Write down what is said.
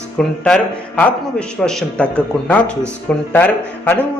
చూసుకుంటారు. ఆత్మవిశ్వాసం తగ్గకుండా చూసుకుంటారు.